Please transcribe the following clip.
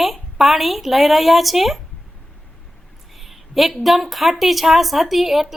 પાણી લઈ રહ્યા છે. એકદમ ખાટી છાશ હતી એટલે.